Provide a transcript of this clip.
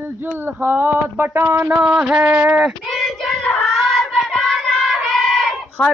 मिलजुल हाथ बटाना है, मिलजुल हाथ बटाना है। हर।